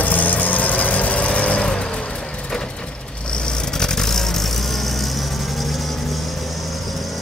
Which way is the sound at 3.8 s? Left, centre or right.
Centre.